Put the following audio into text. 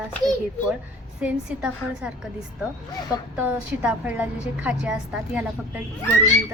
असतं हे फळ सेम सीताफळसारखं दिसतं, फक्त सीताफळला जसे खाचे असतात ह्याला फक्त वरून.